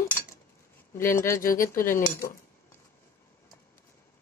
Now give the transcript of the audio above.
Blender যোগে তুলে নেব।